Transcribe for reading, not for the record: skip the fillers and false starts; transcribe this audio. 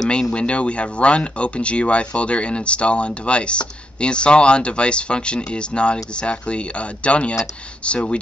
The main window, we have run, OpenGUI folder, and install on device. The install on device function is not exactly done yet, so we